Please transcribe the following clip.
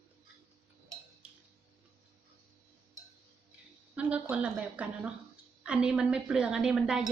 มันก็คนละแบบกันนะเนาะ อันนี้มันไม่เปลือง อันนี้มันได้เยอะ